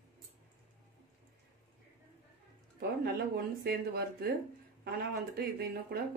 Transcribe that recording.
இப்போ நல்லா ஒன்று சேர்ந்து வருது. ஆனால் வந்துட்டு இது இன்னும் கூட